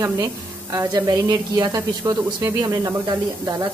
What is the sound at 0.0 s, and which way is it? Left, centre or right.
Speech, right.